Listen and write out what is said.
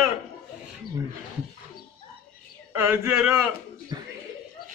Zero.